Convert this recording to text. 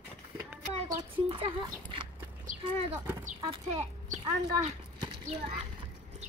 아빠 이거 진짜 하나도 앞에 안 가. 으아.